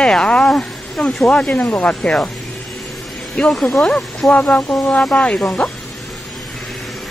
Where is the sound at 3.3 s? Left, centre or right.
Centre.